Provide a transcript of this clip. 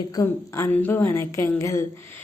அன்பு வணக்கங்கள்.